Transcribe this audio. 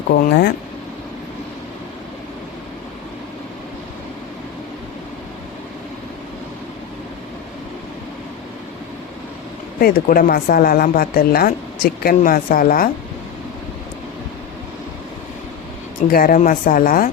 இப்போ இது கூட மசாலாலாம் பார்த்துடலாம். சிக்கன் மசாலா, கரம் மசாலா.